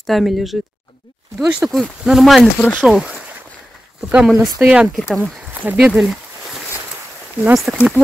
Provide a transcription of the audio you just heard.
Тами лежит. Дождь такой нормальный прошел, пока мы на стоянке там обедали. У нас так неплохо.